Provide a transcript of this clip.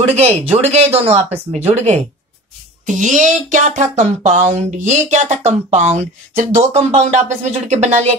जुड़ गए, जुड़ गए, दोनों आपस में जुड़ गए। तो ये क्या था? कंपाउंड। ये क्या था? कंपाउंड। जब दो कंपाउंड आपस में जुड़ के बना लिया।